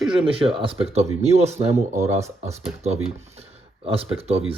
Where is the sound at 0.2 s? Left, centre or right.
Right.